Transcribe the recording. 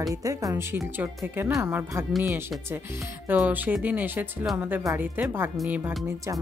বাড়িতে, কারণ শিলচর থেকে না আমার ভাগ্নি এসেছে। তো সেদিন এসেছিল আমাদের বাড়িতে ভাগ্নির।